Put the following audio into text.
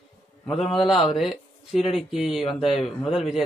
முதல் முதலாக அவர் ஷீரடிக்கு வந்த முதல் விஜய.